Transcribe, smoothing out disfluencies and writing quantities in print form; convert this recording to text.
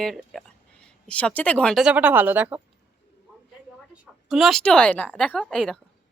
সবচেয়ে ঘন্টা জবাটা ভালো, দেখো নষ্ট হয় না, দেখো এই দেখো।